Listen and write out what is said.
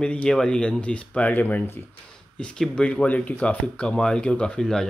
मेरी ये वाली गन थी स्पाइडरमैन की, इसकी बिल्ड क्वालिटी काफ़ी कमाल की और काफ़ी लाजवाब।